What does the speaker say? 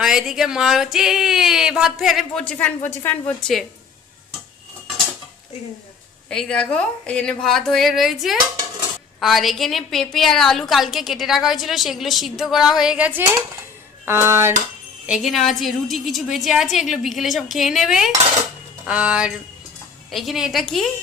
আর এদিকে মা হচ্ছে ভাত ফ্যানে পড়ছে, ফ্যান পড়ছে, ফ্যান পড়ছে। এই দেখো এখানে ভাত হয়ে রয়েছে। আর এখানে পেঁপে আর আলু কালকে কেটে রাখা হয়েছিল, সেগুলো সিদ্ধ করা হয়ে গেছে। আর এখানে আছে রুটি কিছু বেঁচে আছে, এগুলো বিকেলে সব খেয়ে নেবে। আর এখানে এটা কি?